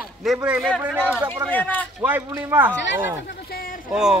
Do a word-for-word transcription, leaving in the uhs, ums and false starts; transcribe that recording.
Libre, libre na isda para niyo. Why problema? Oh. Salamat sa sir. Oh.